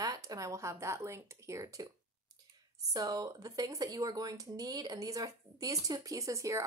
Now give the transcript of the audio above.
And I will have that linked here too. So the things that you are going to need, and these two pieces here.